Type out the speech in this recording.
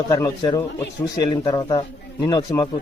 తారీఖున వచ్చారు. వచ్చి చూసి వెళ్ళిన తర్వాత నిన్న వచ్చి మాకు.